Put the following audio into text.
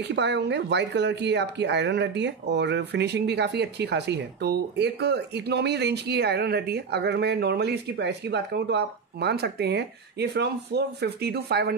देख ही पाए होंगे, वाइट कलर की ये आपकी आयरन रहती है और फिनिशिंग भी काफ़ी अच्छी खासी है। तो एक इकोनॉमी रेंज की आयरन रहती है। अगर मैं नॉर्मली इसकी प्राइस की बात करूँ तो आप मान सकते हैं ये फ्रॉम 450 टू 500।